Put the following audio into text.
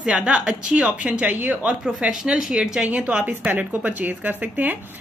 ज़्यादा अच्छी ऑप्शन चाहिए और प्रोफेशनल शेड चाहिए तो आप इस पैलेट को परचेज कर सकते हैं।